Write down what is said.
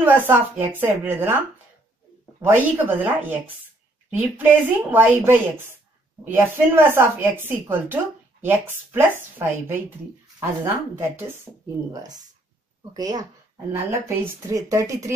Inverse of x எப்படி எழுதலாம்? Yக்கு பதிலாக x, replacing y by x, f inverse of x equal to x plus 5 by 3. அதுதான் that is inverse. ஓகேயா? நல்ல page 333.